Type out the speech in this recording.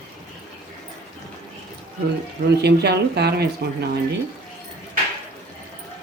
2 చెంచాలు కారం వేసుకుంటున్నామండి.